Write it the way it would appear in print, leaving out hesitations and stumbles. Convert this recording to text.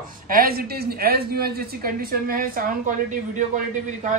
As it is, as new as जैसी condition में है। Sound quality, video quality भी दिखा।